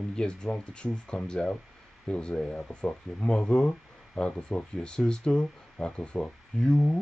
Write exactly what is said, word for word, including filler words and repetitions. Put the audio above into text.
When he gets drunk, the truth comes out. He'll say, I could fuck your mother, I could fuck your sister, I could fuck you.